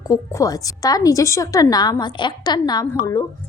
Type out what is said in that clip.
কক্ষ আছে, তার নিজস্ব একটা নাম আছে। একটার নাম হলো।